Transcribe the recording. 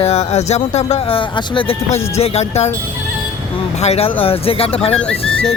যেমনটা আমরা আসলে দেখতে পাই যে গানটার ভাইরাল, যে গানটা ভাইরাল সেই।